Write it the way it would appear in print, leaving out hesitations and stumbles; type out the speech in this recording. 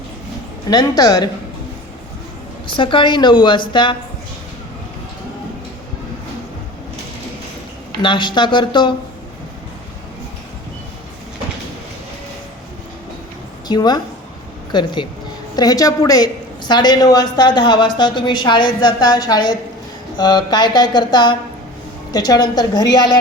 नंतर सकाळी 9 वाजता नाश्ता करतो किंवा करते. तर ह्याच्या पुढे 9:30 वाजता, 10 वाजता तुम्ही शाळेत जाता. शाळेत काय काय करता? त्याच्यानंतर घरी आल्या.